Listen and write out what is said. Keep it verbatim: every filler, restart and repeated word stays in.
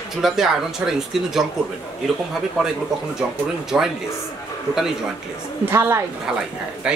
চুলাতে আয়রন ছাড়া ইউজ কিন্তু জং করবে না, এরকম ভাবে করা এগুলো কখনো জং করবে না, jointless, totally jointless. ঢালাই ঢালাই, হ্যাঁ।